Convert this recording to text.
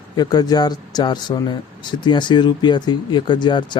1487 રૂપિયાથી 1000.